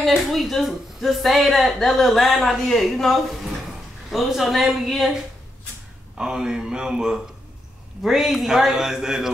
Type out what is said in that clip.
Next week, just say that little line I did, you know. What was your name again? I don't even remember. Breezy, right? Have a nice day though.